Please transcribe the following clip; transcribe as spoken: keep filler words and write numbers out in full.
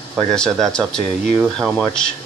Like I said, that's up to you how much.